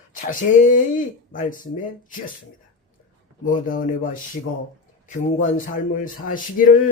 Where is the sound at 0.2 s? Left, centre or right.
Left.